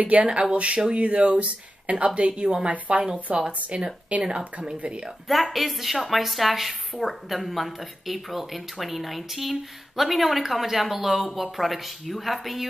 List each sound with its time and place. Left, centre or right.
0.0 s a woman's voice: right
5.3 s a woman's voice: centre